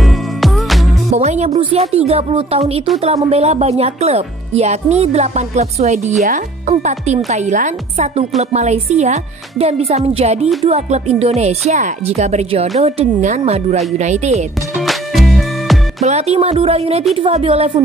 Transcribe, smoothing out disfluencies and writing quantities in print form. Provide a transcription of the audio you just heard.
Pemain yang berusia 30 tahun itu telah membela banyak klub, yakni 8 klub Swedia, 4 tim Thailand, 1 klub Malaysia, dan bisa menjadi 2 klub Indonesia jika berjodoh dengan Madura United. Pelatih Madura United Fabio.